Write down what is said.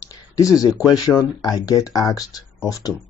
This is a question I get asked often.